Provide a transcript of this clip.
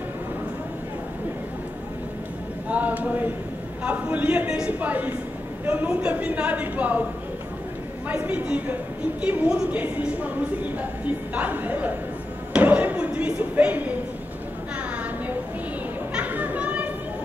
Ah, mãe, a folia deste país, eu nunca vi nada igual. Mas me diga, em que mundo que existe uma música que está nela? Eu repudio isso veemente. Ah, meu filho, o carnaval é assim.